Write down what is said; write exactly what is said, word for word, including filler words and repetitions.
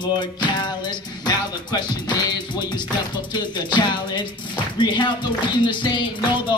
Lord Kalas. Now the question is, will you step up to the challenge? We have the reason to say no, the